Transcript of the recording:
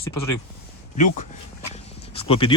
Пасажирів, люк, склопідйом.